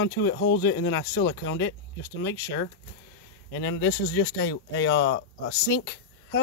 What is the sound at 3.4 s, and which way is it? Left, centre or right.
Speech, left.